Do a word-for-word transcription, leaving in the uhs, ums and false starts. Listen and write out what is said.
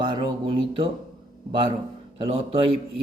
বারো গুণিত বারো। তাহলে অতএব।